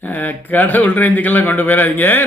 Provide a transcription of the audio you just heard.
கடவுள் ரேஞ்சுக்கெல்லாம் கொண்டு போயிடாதீங்க.